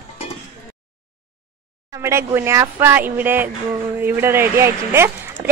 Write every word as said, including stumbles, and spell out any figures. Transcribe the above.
നമ്മുടെ ഗുനാഫ ഇവിടെ ഇവിടെ റെഡി ആയിട്ടുണ്ട്.